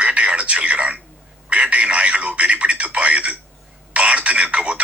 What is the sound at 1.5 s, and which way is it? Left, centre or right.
Radio, right.